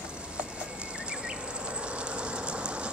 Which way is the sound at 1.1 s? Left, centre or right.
Centre.